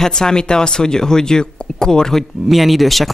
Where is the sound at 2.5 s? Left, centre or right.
Centre.